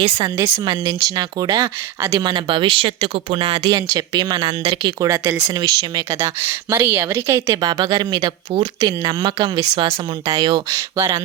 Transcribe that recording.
ఏ సందేశం అందించినా కూడా అది మన భవిష్యత్తుకు పునాది అని చెప్పి మనందరికీ కూడా తెలిసిన విషయమే కదా. మరి ఎవరికైతే బాబాగారి మీద పూర్తి నమ్మకం, విశ్వాసం ఉంటాయో వారందరూ.